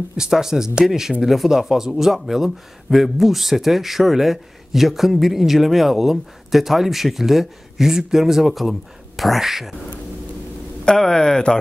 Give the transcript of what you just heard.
İsterseniz gelin şimdi lafı daha fazla uzatmayalım ve bu sete şöyle yakın bir inceleme alalım. Detaylı bir şekilde yüzüklerimize bakalım. Precious. Evet.